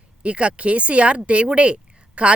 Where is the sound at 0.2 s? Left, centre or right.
Right.